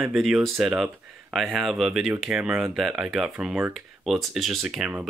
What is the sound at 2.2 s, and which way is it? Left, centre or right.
Speech, centre.